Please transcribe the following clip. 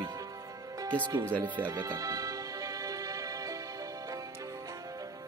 Qu'est-ce que vous allez faire avec Akpi?